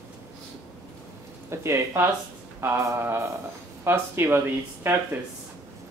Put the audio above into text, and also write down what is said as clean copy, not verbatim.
Okay, first keyword is characters.